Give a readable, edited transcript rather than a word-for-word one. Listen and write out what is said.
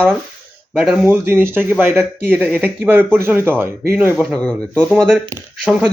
বা এটার মূল জিনিসটা কি, বা এটা কি, এটা এটা কিভাবে পরিচালিত হয়, বিভিন্ন প্রশ্ন করে। তো তোমাদের সংসদ।